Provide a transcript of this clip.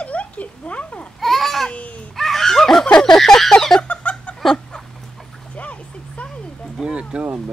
Look at that. Jack's excited about Give it to him.